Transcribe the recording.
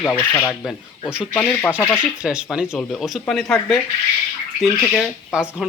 ব্যবস্থা রাখবেন। ওষুধ পানির পাশাপাশি ফ্রেশ পানি চলবে। ওষুধ পানি থাকবে 3 থেকে 5 ঘন্টা।